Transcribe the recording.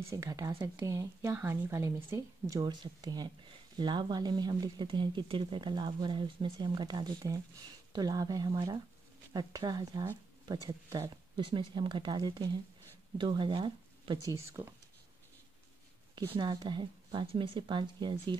से घटा सकते हैं या हानि वाले में से जोड़ सकते हैं। लाभ वाले में हम लिख लेते हैं कितने रुपए का लाभ हो रहा है, उसमें से हम घटा देते हैं। तो लाभ है हमारा 18,075, उसमें से हम घटा देते हैं 2,025 को, कितना आता है, 5 में से 5 गया 0।